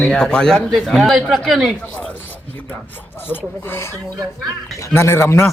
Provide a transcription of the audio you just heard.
Papaya. Light truck yan eh. Naniram na.